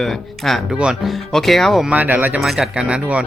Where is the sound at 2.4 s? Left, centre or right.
Centre.